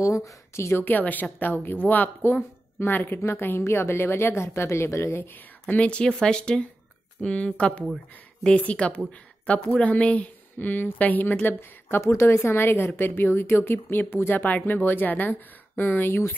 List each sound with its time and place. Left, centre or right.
0.0 s speech: left
0.8 s a woman's voice: left
5.3 s a woman's voice: left
12.0 s a woman's voice: left
16.1 s a woman's voice: left